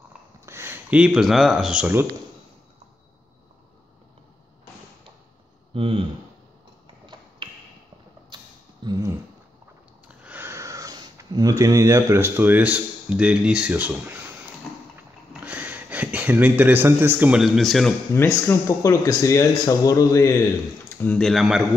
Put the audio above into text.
Y pues nada, a su salud. No tiene idea, pero esto es delicioso. Lo interesante es, como les menciono, mezcla un poco lo que sería el sabor de la amargura.